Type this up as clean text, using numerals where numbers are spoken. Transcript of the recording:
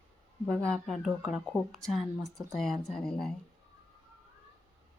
बघा, आपला ढोकळा खूप छान मस्त तयार झालेला आहे.